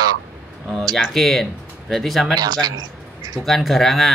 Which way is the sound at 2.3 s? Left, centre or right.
Right.